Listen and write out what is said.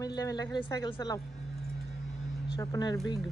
মিলে মিলে খালি সাইকেল চালাও। স্বপনের বিগ।